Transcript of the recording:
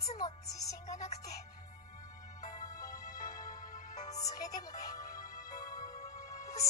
つも自信がなくて。それでもね、もし。